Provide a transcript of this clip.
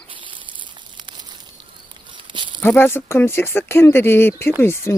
버바스쿰 식스캔들이 피고 있습니다.